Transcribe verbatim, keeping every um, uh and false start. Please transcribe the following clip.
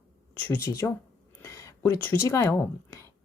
주지죠. 우리 주지가요.